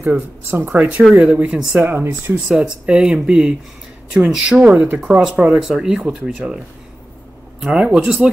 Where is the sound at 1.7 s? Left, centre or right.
Right.